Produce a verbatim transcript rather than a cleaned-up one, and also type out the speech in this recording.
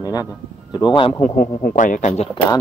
Lấy nét nhá. Thì đối với em không không không không quay cái cảnh giật cá.